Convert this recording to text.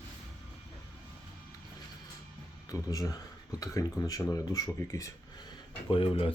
Тут уже потихеньку починає душок якийсь появлятися.